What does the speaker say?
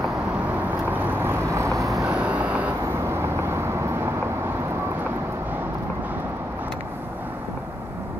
(no speech)